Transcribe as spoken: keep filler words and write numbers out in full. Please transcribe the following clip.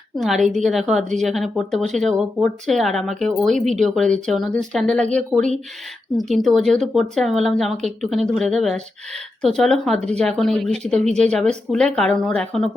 আর এইদিকে দেখো অদ্রিজা এখানে পড়তে বসেছে, ও পড়ছে আর আমাকে ওই ভিডিও করে দিচ্ছে। অন্যদিন স্ট্যান্ডে লাগিয়ে করি, কিন্তু ও যেহেতু পড়ছে আমি বললাম যে আমাকে একটুখানি ধরে দেবে। ব্যাস। তো চলো অদ্রিজা এখন এই বৃষ্টিতে ভিজেই যাবে স্কুলে, কারণ ওর এখনও।